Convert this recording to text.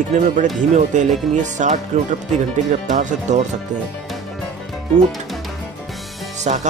दिखने में बड़े धीमे होते हैं, लेकिन ये 60 किलोमीटर प्रति घंटे की रफ्तार से दौड़ सकते हैं। ऊंट।